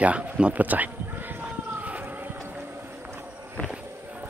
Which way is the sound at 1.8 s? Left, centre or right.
Right.